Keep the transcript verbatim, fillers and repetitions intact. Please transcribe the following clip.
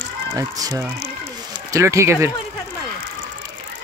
अच्छा चलो ठीक है फिर।